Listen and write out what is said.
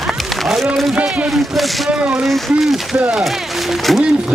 Alors les applaudit très fort, les 10. Wilfried.